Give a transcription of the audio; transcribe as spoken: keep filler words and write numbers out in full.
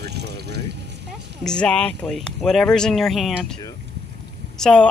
Club, right? Exactly. Whatever's in your hand. Yep. So.